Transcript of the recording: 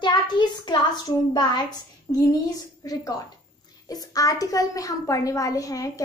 Satyarthi's classroom bags Guinness record. इस article में हम पढ़ने वाले हैं।